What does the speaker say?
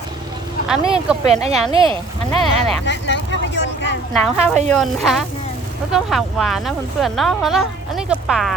อันนี้ก็เป๋นอะหยังนี่ อันนั้นอันไหน หนังภาพยนตร์ค่ะ หนังภาพยนตร์นะ แล้วก็ผักหวานนะเปื้อนๆ เนาะ พอแล้ว อันนี้ก็ป๋า